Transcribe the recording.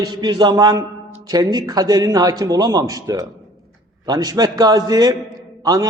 Hiçbir zaman kendi kaderinin hakim olamamıştı. Danişment Gazi ana.